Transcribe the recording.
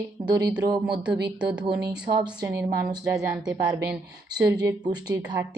দরিদ্র, মধ্যবিত্ত, ধনী সব শ্রেণীর মানুষরা জানতে পারবেন শরীরের পুষ্টির ঘাটতি।